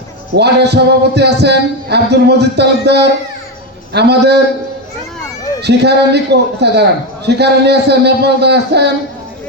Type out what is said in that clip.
ওয়ার্ডের সভাপতি আছেন আব্দুল মজিদ তালুকদার, আমাদের শিখারানী কোথায় দাঁড়ান, শিখারানী আছেন, নেপাল দা আছেন।